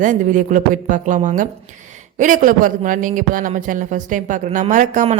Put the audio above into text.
இந்த வீடியோக்குள்ளே போயிட்டு பார்க்கலாம் வாங்க. வீடியோக்குள்ளே போகிறதுக்கு முன்னாடி நீங்கள் இப்போ தான் நம்ம சேனலை ஃபஸ்ட் டைம் பார்க்குறேன்னா மறக்காமல்.